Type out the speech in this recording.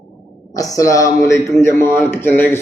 അസ്സലാമു അലൈക്കും, ജമാൽ കിച്ചണിലേക്ക്.